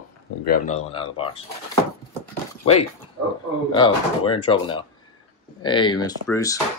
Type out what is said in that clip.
Let me grab another one out of the box. Wait. Uh-oh. Oh, we're in trouble now. Hey, Mr. Bruce.